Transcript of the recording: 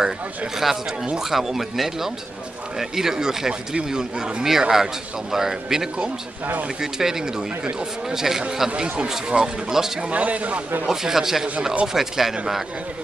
Gaat het om hoe gaan we om met Nederland? Ieder uur geven we 3 miljoen euro meer uit dan daar binnenkomt. En dan kun je twee dingen doen. Je kunt of zeggen: we gaan de inkomsten verhogen, de belasting omhoog. Of je gaat zeggen: we gaan de overheid kleiner maken.